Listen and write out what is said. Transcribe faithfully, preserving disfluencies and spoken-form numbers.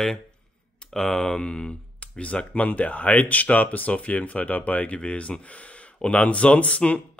Ähm, wie sagt man, der Heizstab ist auf jeden Fall dabei gewesen. Und ansonsten